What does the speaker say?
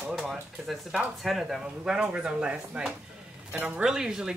Hold on, because it's about 10 of them, and we went over them last night. And I'm really usually